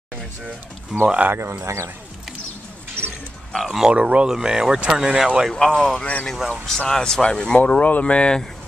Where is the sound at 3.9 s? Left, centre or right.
Right.